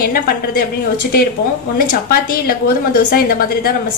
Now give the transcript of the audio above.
என்ன பண்ணுறது அப்படின்னு யோசிச்சுட்டே இருப்போம். ஒன்று சப்பாத்தி இல்லை கோதுமை தோசை, இந்த மாதிரி தான் நம்ம.